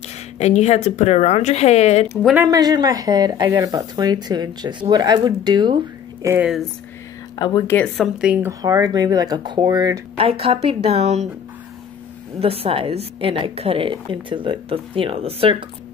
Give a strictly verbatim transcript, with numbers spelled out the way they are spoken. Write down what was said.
And you have to put it around your head. When I measured my head, I got about twenty-two inches. What I would do is I would get something hard, maybe like a cord. I copied down the size and I cut it into the, the you know, the circle.